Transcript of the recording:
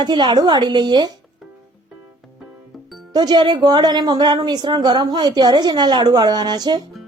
લાડુ વાળી લઈએ. તો જ્યારે ગોળ અને મમરાનું મિશ્રણ ગરમ હોય ત્યારે જ એના લાડુ વાળવાના છે.